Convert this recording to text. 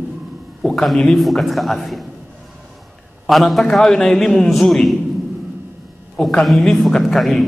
ukamilifu katika afya. Anataka awe na elimu nzuri, ukamilifu katika ilmu.